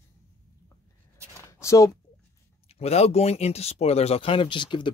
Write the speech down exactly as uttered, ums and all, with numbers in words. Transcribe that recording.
So, without going into spoilers, I'll kind of just give the